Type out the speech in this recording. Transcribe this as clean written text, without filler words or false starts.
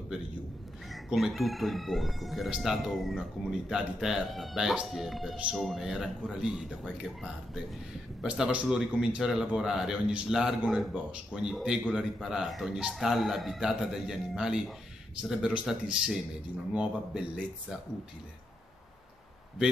Per Yu, come tutto il borgo, che era stato una comunità di terra, bestie e persone, era ancora lì da qualche parte. Bastava solo ricominciare a lavorare, ogni slargo nel bosco, ogni tegola riparata, ogni stalla abitata dagli animali sarebbero stati il seme di una nuova bellezza utile.